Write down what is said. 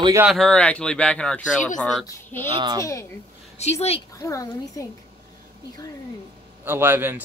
We got her actually back in our trailer park. She was a kitten. She's like, hold on, let me think. You got her in 11.